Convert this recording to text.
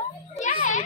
क्या है?